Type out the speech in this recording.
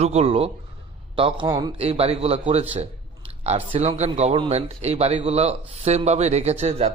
করলো, তখন এই বাড়িগুলো করেছে। আর শ্রীলঙ্কান গভর্নমেন্ট এই বাড়িগুলো সেমভাবে রেখেছে।